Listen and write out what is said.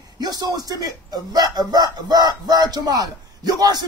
You soon see me virtual. You gonna see.